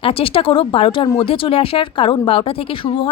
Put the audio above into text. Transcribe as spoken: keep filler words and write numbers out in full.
আর চেষ্টা করো বারোটার মধ্যে চলে আসার, কারণ বারোটা থেকে শুরু হয়।